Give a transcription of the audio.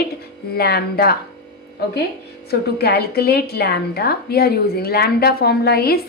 Lambda. Okay, so to calculate lambda, we are using lambda formula is